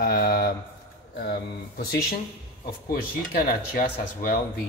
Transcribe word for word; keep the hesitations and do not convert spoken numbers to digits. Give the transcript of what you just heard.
uh, um, position. Of course, you can adjust as well the